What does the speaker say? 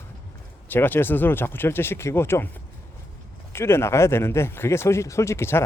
제가 제 스스로 자꾸 절제시키고 좀 줄여 나가야 되는데 그게 솔직히 잘.